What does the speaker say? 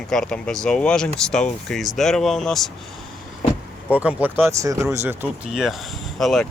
Картам без зауважень, вставки із дерева у нас. По комплектації, друзі, тут є.